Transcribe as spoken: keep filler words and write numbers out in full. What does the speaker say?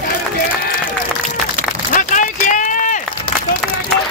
高雪。